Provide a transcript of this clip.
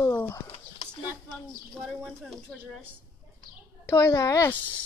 Snack from water one from Toys R Us. Toys R Us.